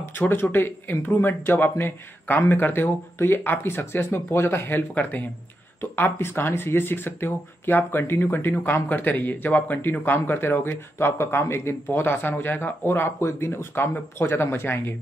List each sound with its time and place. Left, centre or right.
0.3 s speech: left